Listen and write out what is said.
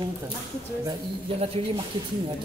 Il y a l'atelier marketing là.